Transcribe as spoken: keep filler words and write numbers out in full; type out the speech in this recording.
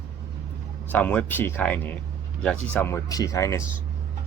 စာမေးပွဲဖြေခိုင်းတယ်အရာရှိစာမေးပွဲဖြေခိုင်းတယ်။